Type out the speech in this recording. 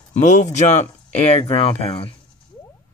Move, jump, air, ground pound.